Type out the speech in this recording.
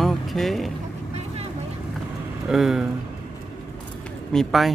โอเค เออ มีป้าย